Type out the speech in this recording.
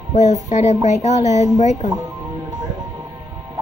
We'll start a break a leg, break on.